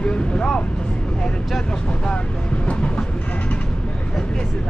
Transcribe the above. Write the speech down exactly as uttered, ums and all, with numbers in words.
Però era già troppo tardi, perché si.